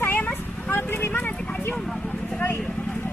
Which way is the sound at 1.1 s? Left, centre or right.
Left.